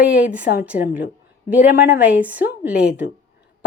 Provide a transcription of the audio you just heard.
5 సంవత్సరములు. విరమణ వయస్సు లేదు.